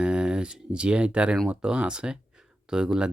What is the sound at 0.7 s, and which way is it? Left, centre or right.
Speech, right.